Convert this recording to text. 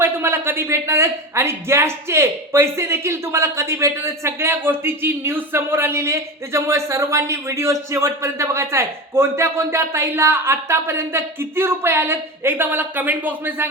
तुम्हाला कधी भेटणार आहेत आणि गॅसचे पैसे देखील तुम्हाला कधी भेटणार आहेत, सगळ्या गोष्टीची न्यूज समोर आलेली आहे. त्याच्यामुळे सर्वांनी व्हिडिओ शेवटपर्यंत बघायचा आहे. कोणत्या कोणत्या ताईला आतापर्यंत किती रुपये आलेत, एकदा मला कमेंट बॉक्समध्ये सांगा.